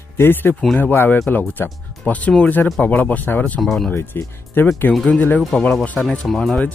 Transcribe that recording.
23ରେ ପୁଣି ହେବ ଆଉ ଏକ ଲଘୁଚାପ। ପଶ୍ଚିମ ଓଡ଼ିଶାରେ ପ୍ରବଳ ବର୍ଷା ହେବାର ସମ୍ଭାବନା ରହିଛି। ତେବେ କେଉଁ କେଉଁ ଜିଲ୍ଲାକୁ ପ୍ରବଳ ବର୍ଷା ନେଇ ସମ୍ଭାବନା ରହିଛି?